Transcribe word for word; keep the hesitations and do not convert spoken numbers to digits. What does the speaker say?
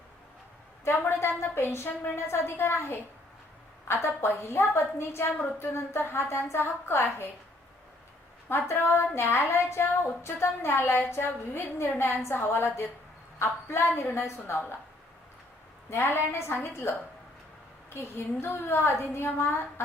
त्यामुळे त्यांना पेन्शन मिळण्याचा अधिकार आहे. आता पहिल्या पत्नीच्या मृत्यूनंतर हा त्यांचा हक्क आहे. मात्र न्यायालयाच्या उच्चतम न्यायालयाच्या विविध निर्णयांचा हवाला देत आपला निर्णय सुनावला. न्यायालयाने सांगितलं की हिंदू विवाह अधिनियमा.